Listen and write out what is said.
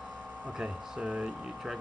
Okay, so you drag